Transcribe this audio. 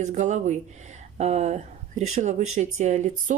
Без головы. Решила вышить лицо.